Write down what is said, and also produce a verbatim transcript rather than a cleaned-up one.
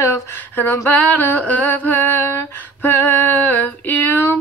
And a bottle of her perfume.